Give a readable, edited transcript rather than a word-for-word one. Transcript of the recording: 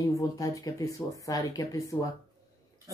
Tenho vontade que a pessoa sare, que a pessoa.